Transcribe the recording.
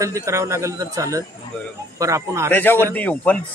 करावं लागेल तर चालेल, पण आपण त्याच्यावरती येऊ पण.